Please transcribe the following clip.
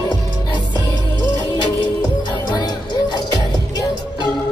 I see it, I like it, I want it, I got it, yeah.